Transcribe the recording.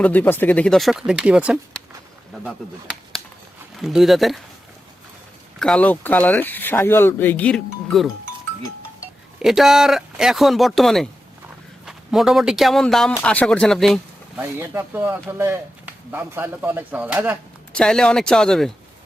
আমরা দুই পাশ থেকে দেখি দর্শক, দেখতেই পাচ্ছেন। এটা দাঁতে দুইটা। দুই দাঁতের কালো কালারের শাহিওয়াল গির গরু। গির। এটার এখন বর্তমানে মোটামুটি কেমন দাম আশা করছেন আপনি? ভাই, এটা তো আসলে দাম চাইলে তো অনেক চাওয়া যায়। চাইলে অনেক চাওয়া যাবে।